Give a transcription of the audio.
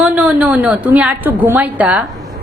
No no no, তুমি আর একটু ঘুমাইতা।